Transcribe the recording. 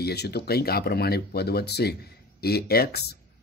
છીએ, તો કંઈક આ પ્રમાણે પદ વધશે, એ એક્સ.